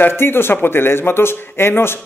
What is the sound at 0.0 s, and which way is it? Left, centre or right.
Speech, left.